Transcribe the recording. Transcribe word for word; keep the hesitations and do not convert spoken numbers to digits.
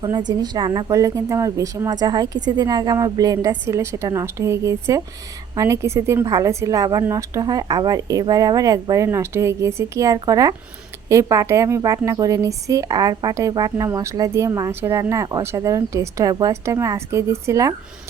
কোনো জিনিস রান্না করলে কিন্তু আমার বেশি মজা হয়। কিছুদিন আগে আমার ব্লেন্ডার ছিল, সেটা নষ্ট হয়ে গিয়েছে, মানে কিছুদিন ভালো ছিল, আবার নষ্ট হয়, আবার এবারে আবার একবারে নষ্ট হয়ে গিয়েছে। কি আর করা, এই পাটায় আমি বাটনা করে নিচ্ছি। আর পাটায় বাটনা মশলা দিয়ে মাংস রান্না অসাধারণ টেস্ট হয়। বয়সটা আমি আজকেই দিচ্ছিলাম।